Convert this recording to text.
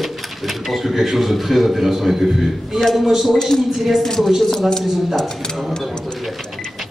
Et je pense que quelque chose de très intéressant a été fait. И я думаю, что очень интересный получился у нас результат. Comunque molto divertente.